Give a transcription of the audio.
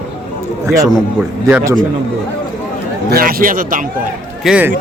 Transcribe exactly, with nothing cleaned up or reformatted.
একশো নব্বই দেওয়ার জন্য। আশি হাজার দাম কয়। কে?